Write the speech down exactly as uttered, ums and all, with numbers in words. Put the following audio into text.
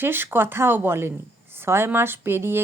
শেষ কথাও বলেনি। ছয় মাস পেরিয়ে।